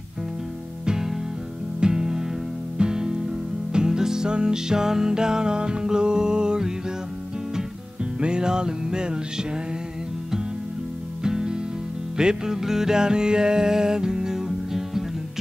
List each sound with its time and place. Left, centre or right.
0.8 s music: centre
8.0 s music: right
11.2 s music: centre